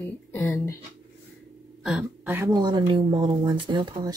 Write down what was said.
And I have a lot of new Modelones nail polish.